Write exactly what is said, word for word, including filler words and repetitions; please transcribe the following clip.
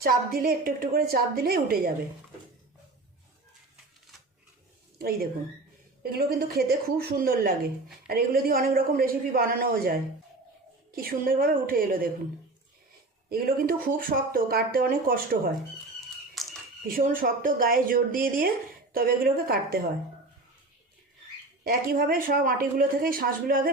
চাপ দিলে, একটু একটু করে চাপ দিলেই উঠে যাবে। এই দেখুন, এগুলো কিন্তু খেতে খুব সুন্দর লাগে, আর এগুলো দিয়ে অনেক রকম রেসিপি বানানোও যায়। কি সুন্দরভাবে উঠে এলো দেখুন। এগুলো কিন্তু খুব শক্ত, কাটতে অনেক কষ্ট হয়, ভীষণ শক্ত, গায়ে জোর দিয়ে দিয়ে তবে এগুলোকে কাটতে হয়। একইভাবে সব আটিগুলো থেকেই শাঁসগুলো আগে।